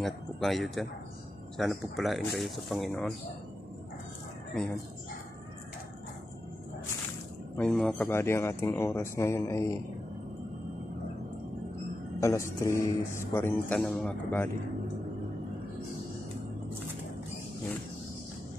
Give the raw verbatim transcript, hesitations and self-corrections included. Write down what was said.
Ingat po kayo dyan. Sana pagpalain kayo sa Panginoon. Ngayon. Ngayon mga kabady, ang ating oras ngayon ay alas tres kuwarenta na mga kabady. Ngayon.